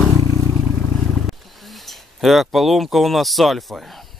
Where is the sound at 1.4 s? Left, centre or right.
Centre.